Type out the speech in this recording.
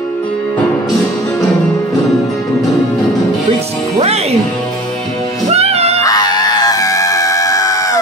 Big scream!